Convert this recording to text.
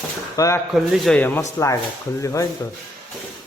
પણ આ ખુલ્લી જોઈએ, મસ્ત લાગે ખુલ્લી હોય ને તો.